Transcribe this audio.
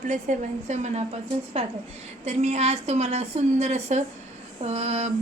आपल्या सर्वांचं मनापासून स्वागत. तर मी आज तुम्हाला सुंदर असं